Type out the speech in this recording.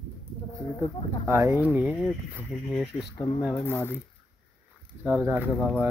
अभी तो कुछ आया ही नहीं है, कुछ है नहीं है सिस्टम में भाई। मादी 4000 का भाव आया।